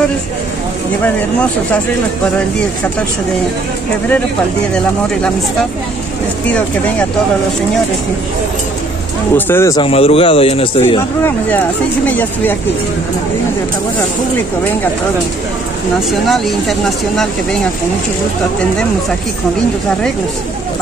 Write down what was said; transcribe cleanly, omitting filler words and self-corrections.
Llevar hermosos arreglos para el día 14 de febrero, para el Día del Amor y la Amistad. Les pido que vengan todos los señores. Ustedes han madrugado ya en este día. Madrugamos ya, 6:30 estuve aquí. Le pedimos de favor al público, venga todo, nacional e internacional, que venga con mucho gusto, atendemos aquí con lindos arreglos.